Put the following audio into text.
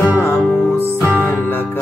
Estamos en la